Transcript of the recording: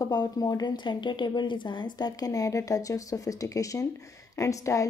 About modern center table designs that can add a touch of sophistication and style.